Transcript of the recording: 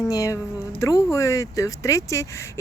В другої, в третій.